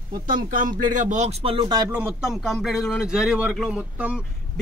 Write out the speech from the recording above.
మొత్తం కంప్లీట్ గా బాక్స్ పళ్ళు టైప్ లో మొత్తం కంప్లీట్ గా చూడండి, జరీ వర్క్ లో మొత్తం.